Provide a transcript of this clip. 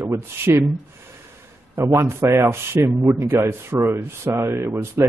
With shim, a 1 thou shim wouldn't go through, so it was